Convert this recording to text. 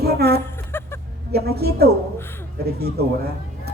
แค่นั้น อย่ามาขี้ตู่ ไม่ได้ขี้ตู่นะ